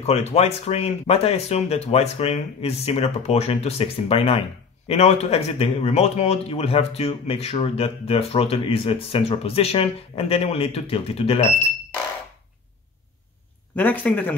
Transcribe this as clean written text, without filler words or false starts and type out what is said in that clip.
Call it widescreen, but I assume that widescreen is similar proportion to 16:9. In order to exit the remote mode, you will have to make sure that the throttle is at central position, and then you will need to tilt it to the left. The next thing that I'm